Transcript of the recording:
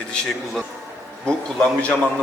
Şey kullan. Bu kullanmayacağım anlamına.